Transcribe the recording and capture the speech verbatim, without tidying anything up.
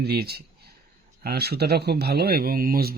দিয়েছি। আর সুতাটা খুব ভালো এবং মজবুত।